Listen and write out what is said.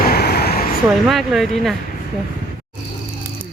สวยมากเลยดีนะเดี๋ยว